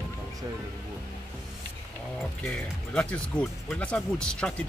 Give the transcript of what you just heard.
From serving goat. Okay, well that is good. Well, that's a good strategy.